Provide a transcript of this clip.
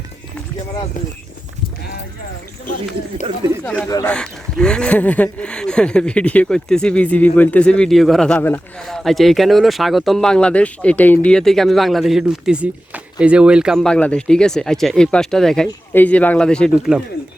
Video করতেছি, BGB বলতেছে video করা যাবে না। আচ্ছা, এখানে হলো স্বাগতম বাংলাদেশ, এটা ইন্ডিয়া থেকে আমি বাংলাদেশে ঢুকতেছি। এই যে welcome Bangladesh, ঠিক আছে। আচ্ছা, এই পাশটা দেখাই, এই যে বাংলাদেশে ঢুকলাম।